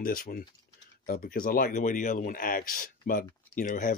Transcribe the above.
this one because I like the way the other one acts by, you know,